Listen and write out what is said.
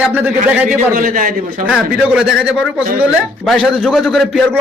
আপনাদেরকে দেখাইতে পারবে। হ্যাঁ, ভিডিও কলে দেখাইতে পারবে। পছন্দ হলে ভাইয়ের সাথে যোগাযোগ করে পেয়ারগুলো।